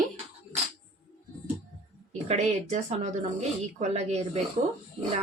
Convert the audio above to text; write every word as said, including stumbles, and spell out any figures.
ಈ ಕಡೆ ಎಡ್ಜಸ್ ಅನ್ನೋದು ನಮಗೆ ಈಕ್ವಲ್ ಆಗಿ ಇರಬೇಕು, ಇಲ್ಲ.